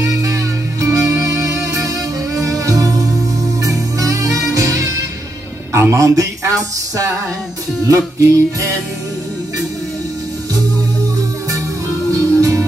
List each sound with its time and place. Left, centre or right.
0.0 s music: right
5.7 s speech: right
7.9 s music: right
12.1 s music: right